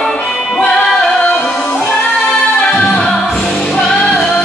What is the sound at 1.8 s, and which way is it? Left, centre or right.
Music, centre.